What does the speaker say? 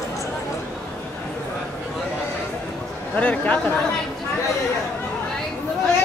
अरे क्या कर रहे हैं?